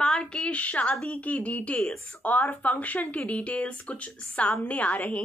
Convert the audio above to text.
की शादी की डिटेल्स और फंक्शन की डिटेल्स कुछ सामने आ रहे।